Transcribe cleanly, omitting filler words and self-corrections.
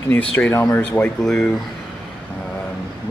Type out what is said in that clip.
You can use straight Elmer's white glue,